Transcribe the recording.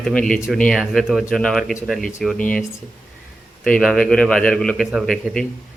তুমি লিচু নিয়ে আসবে, তো ওর জন্য আবার কিছুটা লিচুও নিয়ে এসেছি। তো এইভাবে করে বাজারগুলোকে সব রেখে দিই।